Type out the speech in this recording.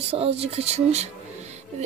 Azıcık açılmış.